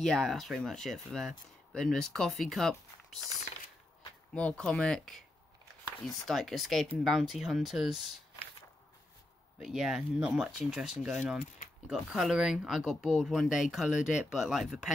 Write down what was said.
Yeah, that's pretty much it for there. Then there's coffee cups, more comic. He's like escaping bounty hunters. But yeah, not much interesting going on. You got colouring. I got bored one day, coloured it, but like the pen.